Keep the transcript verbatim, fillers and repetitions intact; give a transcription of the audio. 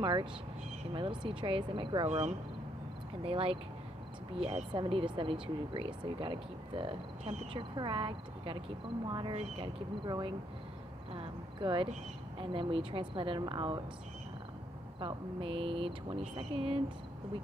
March in my little seed trays in my grow room, and they like to be at seventy to seventy-two degrees. So you gotta keep the temperature correct, you gotta keep them watered, you gotta keep them growing um, good. And then we transplanted them out uh, about May twenty-second, the week.